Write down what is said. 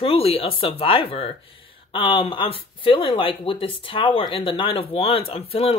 Truly a survivor. I'm feeling like with this Tower and the Nine of Wands, I'm feeling